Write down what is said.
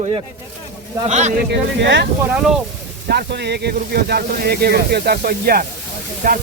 1 401 1 રૂપિયા, 401 1 રૂપિયો, 401 1 રૂપિયો, 411.